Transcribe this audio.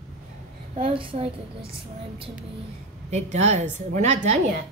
That looks like a good slime to me. It does. We're not done yet.